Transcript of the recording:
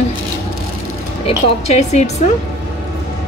ఈ పాక్చాయ్ సీడ్స్.